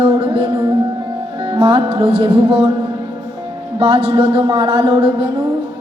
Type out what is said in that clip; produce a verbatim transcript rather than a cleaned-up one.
আলোর বেনু মাতল যে ভুবন, বাজলো তোমার আলোর বেনু।